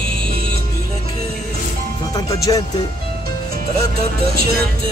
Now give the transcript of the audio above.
Tra tanta gente. Tra tanta gente.